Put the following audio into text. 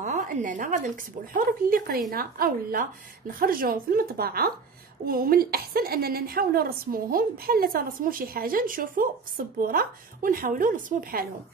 اننا غادي نكتبوا الحروف اللي قرينا أو لا نخرجوهم في المطبعة، ومن الأحسن اننا نحاولوا نرسموهم بحال تنرسموا شي حاجة نشوفوا في السبوره ونحاولوا نرسموا بحالهم.